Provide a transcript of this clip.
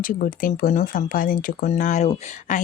గుర్తింపును సంపాదించుకున్నారు.